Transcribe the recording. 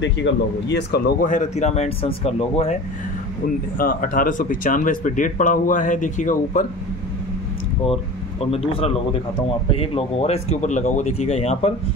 देखिएगा लोगो, ये इसका लोगो है, रतिराम एंड सन्स का लोगो है। 1895 इस पर डेट पड़ा हुआ है, देखिएगा ऊपर। और मैं दूसरा लोगो दिखाता हूँ आपका, एक लोगो और है इसके ऊपर लगा हुआ, देखिएगा यहाँ पर।